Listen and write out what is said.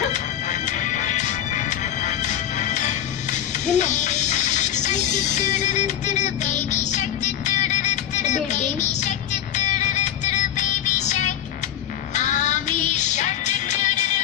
Yun na. Baby. Mommy shark.